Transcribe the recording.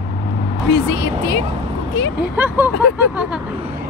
Busy eating, cooking.